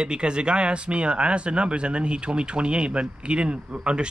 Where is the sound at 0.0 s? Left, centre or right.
Right.